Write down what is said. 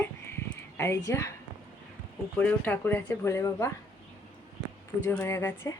আর এই যে উপরেও ঠাকুর আছে, ভোলে বাবা, পুজো হয়ে গেছে।